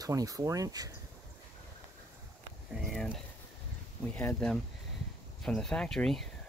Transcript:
24 inch, and we had them from the factory.